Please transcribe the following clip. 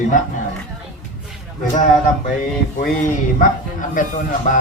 มักนะครับ คือถ้าทำไปปุ๋ยหมักอัดเม็ดตัวนั้นลำบา